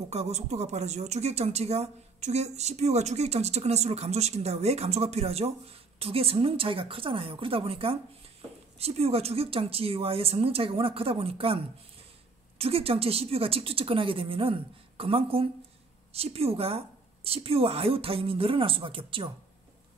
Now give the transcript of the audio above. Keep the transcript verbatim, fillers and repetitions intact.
못 가고 속도가 빠르죠. 주기억 장치가 주기억, 씨피유가 주기억 장치 접근 횟수를 감소시킨다. 왜 감소가 필요하죠? 두 개 성능 차이가 크잖아요. 그러다 보니까 씨피유가 주기억 장치와의 성능 차이가 워낙 크다 보니까 주기억 장치에 씨피유가 직접 접근하게 되면은 그만큼 씨피유가 CPU IO time이 늘어날 수밖에 없죠.